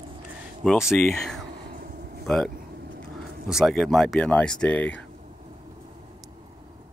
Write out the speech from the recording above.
We'll see. But looks like it might be a nice day.